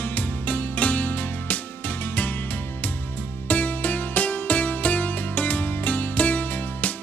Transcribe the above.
(no speech)